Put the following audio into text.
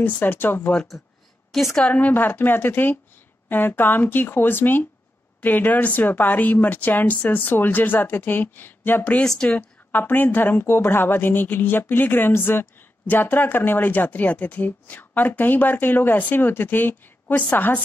In search of work. किस कारण में भारत में आते थे? काम की खोज में। ट्रेडर्स, व्यापारी, मर्चेंट्स, सोल्जर्स आते थे, या प्रीस्ट अपने धर्म को बढ़ावा देने के लिए, या पिलग्रिम्स यात्रा करने वाले यात्री आते थे। और कई बार कई लोग ऐसे भी होते थे, कोई साहस।